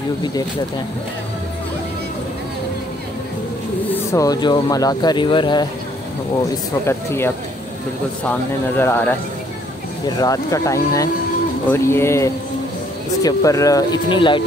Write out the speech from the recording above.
View भी देख लेते हैं। सो जो मलाका रिवर है वो इस वक्त ही अब बिल्कुल सामने नज़र आ रहा है। ये रात का टाइम है और ये इसके ऊपर इतनी लाइट।